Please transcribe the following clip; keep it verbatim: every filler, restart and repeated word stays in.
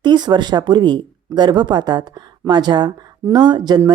तीस वर्षापूर्वी गर्भपातात माझ्या न जन्म.